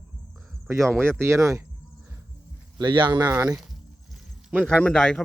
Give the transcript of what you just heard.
พยอมก็จะเตี้ยหน่อย และยางนานี่ มันคันบันไดครับ